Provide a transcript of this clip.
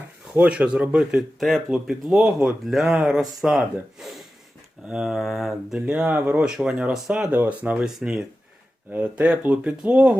Хочу зробити теплу підлогу для розсади. Для вирощування розсади ось навесні теплу підлогу.